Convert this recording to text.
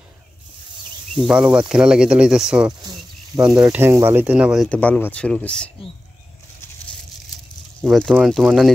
বালু ভাত খেলা লাগিতে লইতেছ, বান্দরের ঠ্যাং ভালোইতে না ভালোইতে বালু ভাত শুরু করছে। এবার তোমার নানি।